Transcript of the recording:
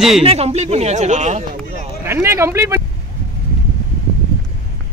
ரன்னே complete பண்ணியாச்சுடா. ரன்னே complete.